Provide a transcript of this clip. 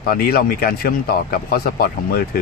ตอนนี้เรามีการเชื่อมต่อกับ hotspot ของมือถือ